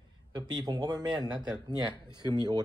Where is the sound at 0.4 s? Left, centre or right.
Centre.